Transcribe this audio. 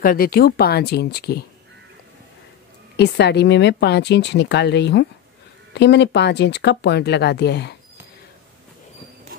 कर देती हूँ 5 इंच की। इस साड़ी में मैं 5 इंच निकाल रही हूँ, तो ये मैंने 5 इंच का पॉइंट लगा दिया है।